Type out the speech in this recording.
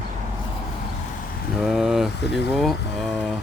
그리고.